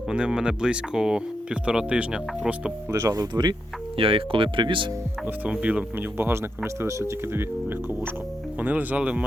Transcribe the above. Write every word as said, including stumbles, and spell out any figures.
Вони в мене близько півтора тижня просто лежали в дворі. Я їх коли привіз автомобілем, мені в багажник помістилося тільки дві в легковушку. Вони лежали в